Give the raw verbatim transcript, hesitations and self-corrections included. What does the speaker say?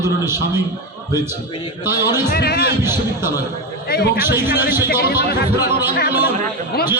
আন্দোলনে সামিল হয়েছি। তাই অনেক স্মৃতি এই বিশ্ববিদ্যালয় এবং সেই দিনের সেই গণতন্ত্র ফেরানোর আন্দোলন।